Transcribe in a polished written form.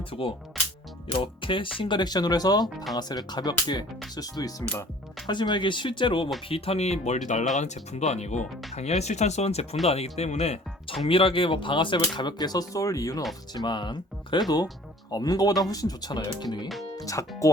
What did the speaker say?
두고 이렇게 싱글 액션으로 해서 방아쇠를 가볍게 쓸 수도 있습니다. 하지만 이게 실제로 뭐 비탄이 멀리 날아가는 제품도 아니고 당연히 실탄 쏘는 제품도 아니기 때문에 정밀하게 뭐 방아쇠를 가볍게 해서 쏠 이유는 없었지만 그래도 없는 것보다 훨씬 좋잖아요. 기능이 작고.